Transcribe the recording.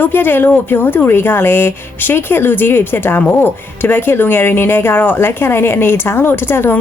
ရုပ်ပျက်တယ်လို့ပြောသူတွေကလည်းရှေးခေတ်လူကြီးတွေဖြစ်တာမို့ဒီဘက်ခေတ်လူငယ်တွေအနေနဲ့ကတော့လက်ခံနိုင်တဲ့အနေအထားလို့ထက်ထက်ထွန်း။